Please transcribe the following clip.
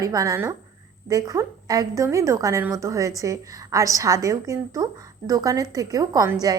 বানানো। দেখুন একদমই দোকানের মতো হয়েছে, আর স্বাদেও কিন্তু দোকানের থেকেও কম যায়।